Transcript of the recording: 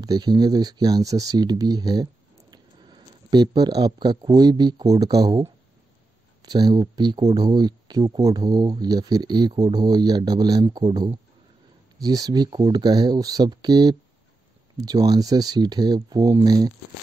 देखेंगे तो इसकी आंसर शीट भी है। पेपर आपका कोई भी कोड का हो, चाहे वो पी कोड हो, क्यू कोड हो या फिर ए कोड हो या MM कोड हो, जिस भी कोड का है उस सबके जो आंसर शीट है वो मैं।